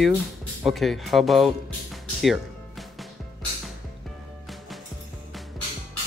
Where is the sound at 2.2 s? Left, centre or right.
Centre.